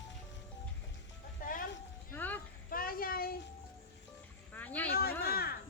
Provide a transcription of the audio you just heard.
ป้าแตน ฮะ ปลาใหญ่ ปลาใหญ่ ลอยมา